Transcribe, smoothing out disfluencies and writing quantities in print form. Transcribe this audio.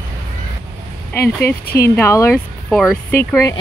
And $15 for Secret.